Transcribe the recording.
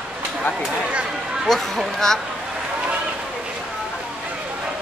มาถึงให้ โอ้ยขอบคุณครับ